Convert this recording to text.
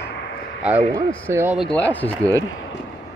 I want to say all the glass is good.